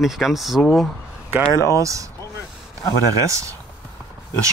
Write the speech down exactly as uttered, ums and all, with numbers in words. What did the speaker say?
Nicht ganz so geil aus, aber der Rest ist